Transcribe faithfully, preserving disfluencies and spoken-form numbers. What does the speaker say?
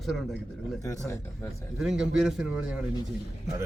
അവസരം ഉണ്ടാക്കി തരും, അല്ലേ? തീർച്ചയായിട്ടും, തീർച്ചയായിട്ടും. ഇതിലും ഗംഭീര സിനിമകൾ ഞങ്ങൾ ഇനിയും ചെയ്യും.